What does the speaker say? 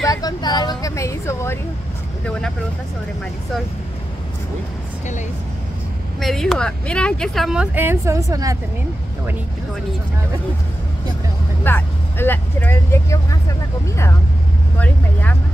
Voy a contar algo que me hizo Boris de una pregunta sobre Marisol. ¿Qué le hizo? Me dijo, mira, aquí estamos en Sonsonate, miren, qué bonito, qué bonito, qué bonito. Va, quiero ver el día que vamos a hacer la comida. Boris me llama.